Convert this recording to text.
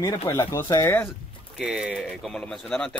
Mire, pues la cosa es que, como lo mencionaron antes.